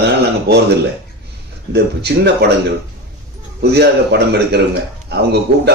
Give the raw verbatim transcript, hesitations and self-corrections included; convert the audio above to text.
அதனால் நாங்கள் போகிறதில்ல. இந்த சின்ன படங்கள், புதிதாக படம் எடுக்கிறவங்க, அவங்க கூப்பிட்டா.